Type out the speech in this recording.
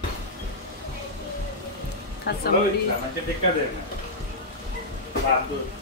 কাঁচামরিচ।